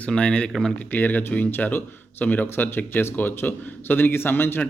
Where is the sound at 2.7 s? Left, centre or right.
Left.